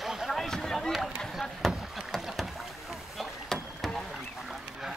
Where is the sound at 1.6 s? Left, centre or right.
Centre.